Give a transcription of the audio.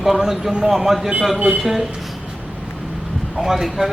করানোর জন্য আমার যেটা রয়েছে, আমার এখানে।